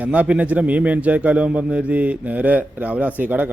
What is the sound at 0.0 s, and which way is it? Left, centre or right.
A man's voice, right.